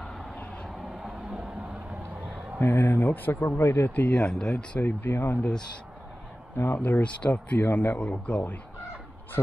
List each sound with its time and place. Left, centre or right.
0.7 s vehicle: centre
1.3 s a sound: right
2.6 s speech: left
3.3 s speech: left
3.9 s speech: left
4.7 s speech: left
5.1 s speech: left
6.5 s speech: left
6.8 s speech: left